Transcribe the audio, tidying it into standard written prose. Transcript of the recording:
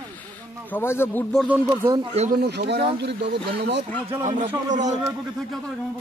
সবাই যে ভোট বর্জন করছেন এজন্য সবাই আন্তরিকভাবে ধন্যবাদ। আমরা পুনরায়।